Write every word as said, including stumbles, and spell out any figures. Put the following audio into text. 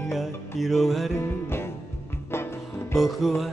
が広がる。僕は。